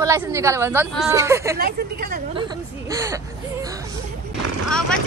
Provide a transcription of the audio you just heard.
Licence निकाल्यो भने झन् खुसी। लाइसेन्स निकाल्दा झन् खुसी। अब।